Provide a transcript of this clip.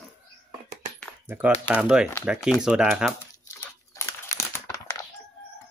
แล้วก็ตามด้วยเบกกิ้งโซดาครับ